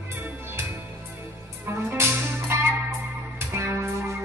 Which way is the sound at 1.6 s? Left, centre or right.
Right.